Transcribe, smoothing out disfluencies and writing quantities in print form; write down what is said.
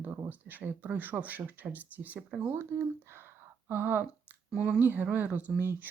Дорослішає. Пройшовши через ці всі пригоди, головні герої розуміють,